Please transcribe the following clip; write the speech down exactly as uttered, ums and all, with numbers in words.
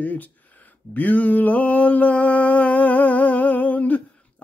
Beulah land.